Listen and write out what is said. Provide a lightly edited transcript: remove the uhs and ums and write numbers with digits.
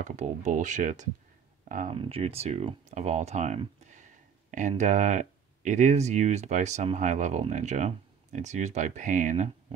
Bullshit jutsu of all time. And it is used by some high-level ninja. It's used by Pain.